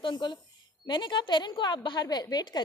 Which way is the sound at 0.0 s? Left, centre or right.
Left.